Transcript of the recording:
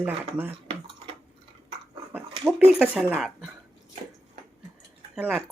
ลาดมาก บ๊อบบี้ก็ฉลาด ฉลาด